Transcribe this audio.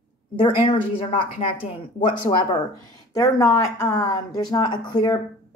Their energies are not connecting whatsoever. They're not, there's not a clear